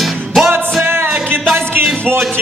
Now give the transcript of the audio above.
Бо це китайський фотік.